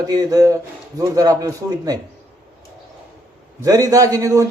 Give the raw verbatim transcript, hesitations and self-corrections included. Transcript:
ते इथं जोरदार आपल्याला सोडित नाही. जरी दाजीने दोन.